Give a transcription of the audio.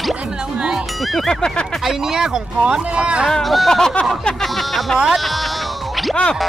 ได้มาแล้วไง ไอเนี้ยของพอสเนี่ย อ่ะพอส อ้าว